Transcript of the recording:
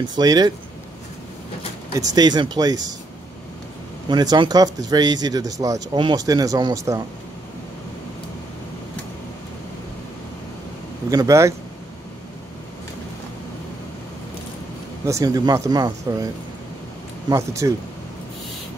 Inflate it, it stays in place. When it's uncuffed, it's very easy to dislodge. Almost in is almost out. We're gonna bag. That's gonna do mouth to mouth, all right. Mouth to tube.